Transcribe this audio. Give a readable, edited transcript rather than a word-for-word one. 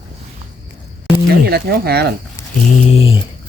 เดี๋ยวนี้ละที่เขาหานั่น นี่